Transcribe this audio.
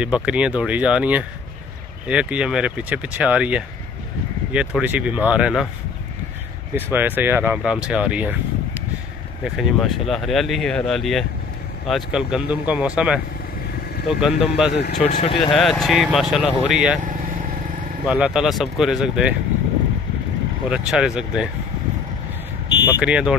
बकरियां दौड़ी जा रही हैं, एक ये मेरे पीछे पीछे आ रही है, ये थोड़ी सी बीमार है ना, इस वजह से ये आराम आराम से आ रही है। देखें जी माशाल्लाह हरियाली ही हरियाली है। आजकल गंदम का मौसम है तो गंदम बस छोटी छोटी है, अच्छी माशाल्लाह हो रही है। अल्लाह ताला सबको रिज़्क़ दे और अच्छा रिज़्क़ दे। बकरियां दौड़।